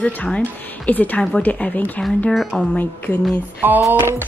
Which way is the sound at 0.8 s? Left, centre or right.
Left.